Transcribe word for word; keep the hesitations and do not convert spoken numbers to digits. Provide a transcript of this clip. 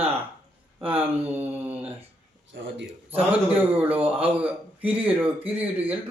Am, ಸಹೋದ್ಯೋಗಿಗಳು ಹಾಗೂ ಹಿರಿಯರು ಕಿರಿಯರು ಎಲ್ಲರೂ.